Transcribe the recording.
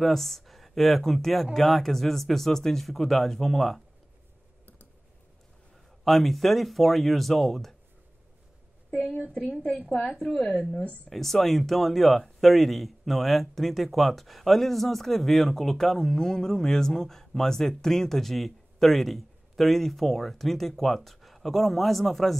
Com TH, que às vezes as pessoas têm dificuldade. Vamos lá. I'm 34 years old. Tenho 34 anos. É isso aí, então ali, ó, 30, não é? 34. Ali eles não escreveram, colocaram um número mesmo, mas é 30 de 30, 34, 34. Agora mais uma frase.